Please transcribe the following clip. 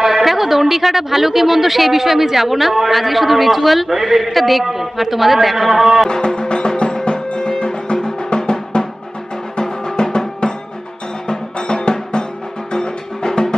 দেখো দণ্ডিখাটা ভালো কি মন্দ সেই বিষয়ে আমি যাব না, আজকে শুধু রিচুয়ালটা দেখবো আর তোমাদের দেখাবো।